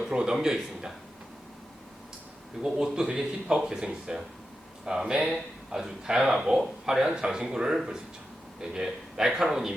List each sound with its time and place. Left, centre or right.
0.0 s a man's voice: centre
2.7 s a man's voice: centre